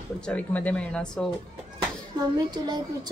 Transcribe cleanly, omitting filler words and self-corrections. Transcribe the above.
पुढच्या वीकमध्ये मिळणार. सो मम्मी, तुला एक.